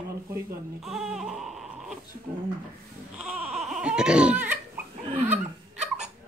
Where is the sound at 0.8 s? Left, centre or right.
Centre.